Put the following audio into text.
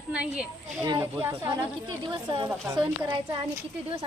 नाहीये. असं आम्ही किती दिवस सहन करायचं आणि किती दिवस?